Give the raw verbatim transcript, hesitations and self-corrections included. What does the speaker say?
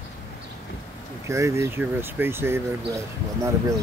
Okay, there's your uh, space saver. Uh, well, not a really.